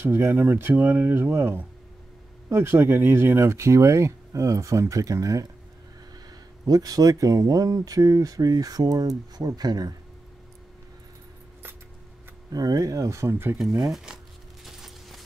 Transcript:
This one's got number 2 on it as well. Looks like an easy enough keyway. Oh, fun picking that. Looks like a 1, 2, 3, 4, 4 pinner. All right, oh, fun picking that.